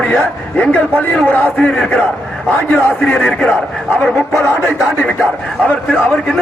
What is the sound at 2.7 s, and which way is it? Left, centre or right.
Speech, left.